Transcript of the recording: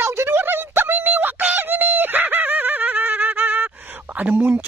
Jadi warna hitam ini, wak kering ini. Ada muncul.